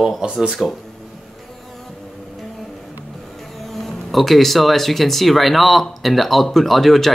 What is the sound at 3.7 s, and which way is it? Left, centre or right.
Speech, centre.